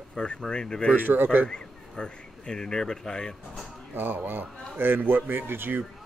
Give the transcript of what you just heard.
First Marine Division. First, okay. First Engineer Battalion. Oh, wow. And what did you?